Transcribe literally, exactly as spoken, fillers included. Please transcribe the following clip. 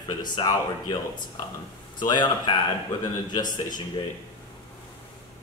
For the sow or gilt um, to lay on a pad within a gestation grate.